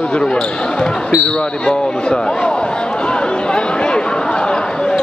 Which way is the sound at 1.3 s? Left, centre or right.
Left.